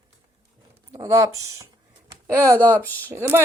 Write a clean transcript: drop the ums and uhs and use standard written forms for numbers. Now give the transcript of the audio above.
No dobrze. Dobrze.